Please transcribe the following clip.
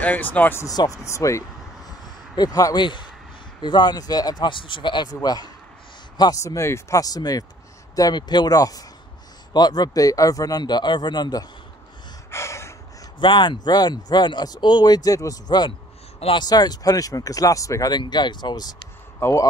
It's nice and soft and sweet. We ran with it and passed each other everywhere. Pass the move, pass the move. Then we peeled off. Like rugby, over and under, over and under. Ran, run, run. That's all we did was run. And I say it's punishment because last week I didn't go because I